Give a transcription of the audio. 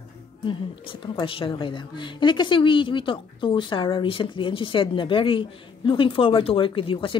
Isa pang question, okay lang. Hindi kasi we talked to Sarah recently and she said na very looking forward to work with you kasi.